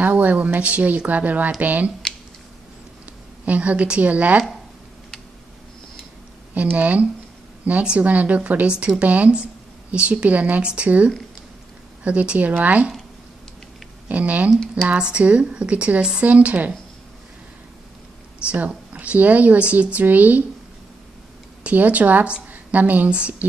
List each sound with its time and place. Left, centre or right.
0.0 s a woman's voice: right
3.4 s a woman's voice: right
6.5 s a woman's voice: right
14.0 s a woman's voice: right
18.9 s a woman's voice: right
21.6 s a woman's voice: right